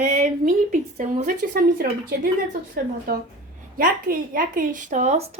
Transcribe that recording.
Mini pizzę możecie sami zrobić. Jedyne co trzeba to jakiś tost.